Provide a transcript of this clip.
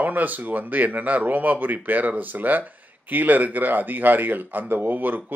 கவர்னர்ஸுக்கு வந்து என்னன்னா, ரோமாபுரி பேரரசுல கீழே இருக்கிற அதிகாரிகள் அந்த ஒவ்வொரு